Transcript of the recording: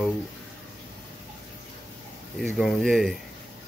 He's going, yeah.